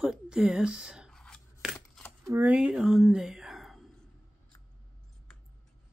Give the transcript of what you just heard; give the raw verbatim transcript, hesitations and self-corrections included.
Put this right on there.